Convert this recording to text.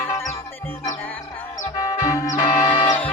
ตั้งแต่เดิมดาเขา อันนี้